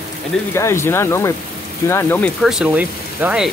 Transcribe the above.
And if you guys do not know me personally, then I